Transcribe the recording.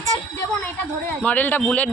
মডেলটা বুলেট।